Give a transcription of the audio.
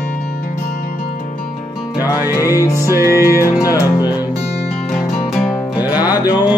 Now I ain't saying nothing that I don't.